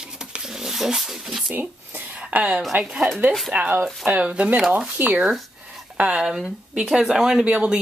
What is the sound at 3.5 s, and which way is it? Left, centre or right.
Speech, right.